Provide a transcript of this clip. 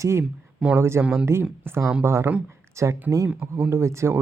മുളക് ചമ്മന്തിയും സാമ്പാറും ചട്നിയും ഒക്കെ കൊണ്ട് വെച്ച്.